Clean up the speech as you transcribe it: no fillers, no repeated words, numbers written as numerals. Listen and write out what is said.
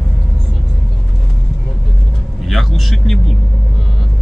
Солнце там. Я глушить не буду.